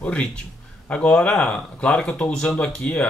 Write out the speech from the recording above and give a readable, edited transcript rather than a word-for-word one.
O ritmo. Agora, claro que eu estou usando aqui.